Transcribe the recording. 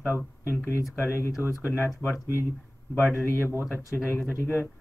मतलब इंक्रीज करेगी, तो इसको नेटवर्थ भी बढ़ रही है बहुत अच्छे तरीके से, ठीक है।